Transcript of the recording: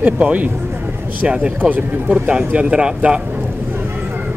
E poi, se ha delle cose più importanti, andrà da.